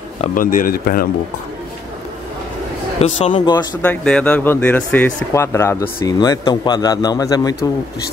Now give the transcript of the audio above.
A bandeira de Pernambuco. Eu só não gosto da ideia da bandeira ser esse quadrado assim. Não é tão quadrado não, mas é muito